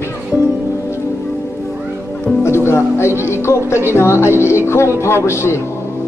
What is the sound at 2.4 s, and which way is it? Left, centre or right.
Music, left.